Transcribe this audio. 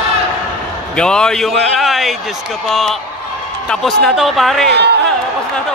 Gawa humor. Ay, Diyos ko po. Tapos na to, pare. Tapos na to.